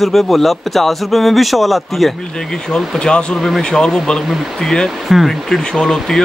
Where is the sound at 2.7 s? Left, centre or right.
Centre.